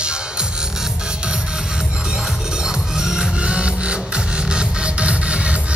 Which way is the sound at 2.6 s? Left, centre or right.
Centre.